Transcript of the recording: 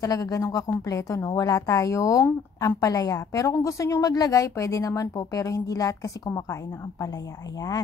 Talaga ganun kakumpleto, no? Wala tayong ampalaya. Pero kung gusto nyong maglagay, pwede naman po. Pero hindi lahat kasi kumakain ng ampalaya. Ayan.